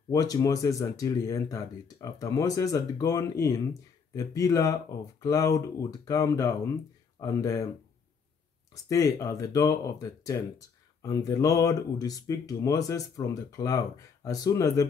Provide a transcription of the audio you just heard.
Watch Moses until he entered it. After Moses had gone in, the pillar of cloud would come down and stay at the door of the tent. And the Lord would speak to Moses from the cloud. As soon as the